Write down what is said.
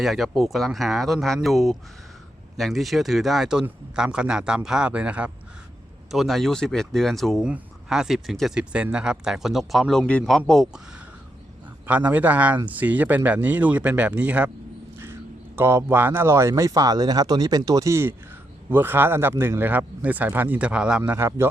อยากจะปลูกกำลังหาต้นพันธุ์อยู่ แหล่งที่เชื่อถือได้ต้นตามขนาดตามภาพเลยนะครับ ต้นอายุ 11 เดือนสูง 50-70 เซนนะครับ แต่ขนนกพร้อมลงดินพร้อมปลูก พันธุ์อเมริกาฮานสีจะเป็นแบบนี้ลูกจะเป็นแบบนี้ครับ กรอบหวานอร่อยไม่ฝาดเลยนะครับ ตัวนี้เป็นตัวที่ world class อันดับหนึ่งเลยครับ ในสายพันธุ์อินทผลัมนะครับ